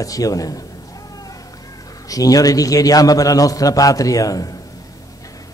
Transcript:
Signore, ti chiediamo per la nostra patria.